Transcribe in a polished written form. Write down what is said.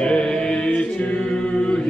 To